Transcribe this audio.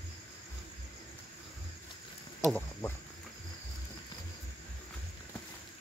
Allah Akbar.